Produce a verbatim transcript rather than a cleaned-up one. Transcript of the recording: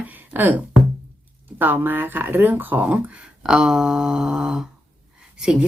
เออ ต่อมาค่ะ เรื่องของเออ สิ่งที่